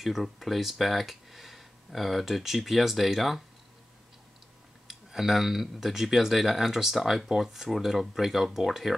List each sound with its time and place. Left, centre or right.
0.0 s speech: centre
4.8 s speech: centre